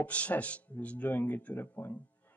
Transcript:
Obsessed with doing it to the point.